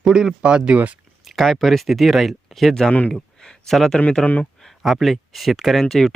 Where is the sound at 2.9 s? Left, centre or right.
Left.